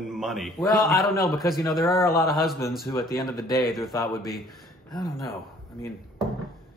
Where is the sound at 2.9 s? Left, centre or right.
Centre.